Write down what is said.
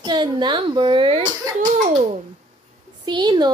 Question number 2. Sino